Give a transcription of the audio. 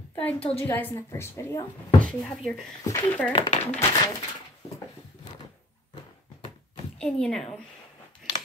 But I told you guys in the first video, make sure you have your paper and pencil. And you know,